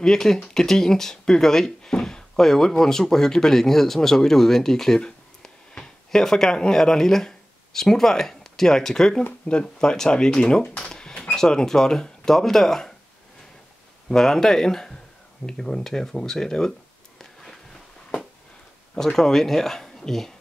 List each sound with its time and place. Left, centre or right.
0.0 s speech: centre
14.0 s speech: centre
18.9 s speech: centre